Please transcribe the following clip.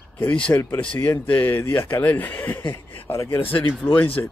¿Qué dice el presidente Díaz Canel? Ahora quiere ser influencer.